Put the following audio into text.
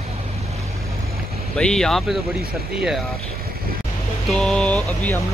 भाई यहाँ पे तो बड़ी सर्दी है यार। तो अभी हम।